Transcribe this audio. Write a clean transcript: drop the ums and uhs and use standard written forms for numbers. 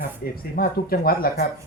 ครับ FC มาทุกจังหวัดแหละครับ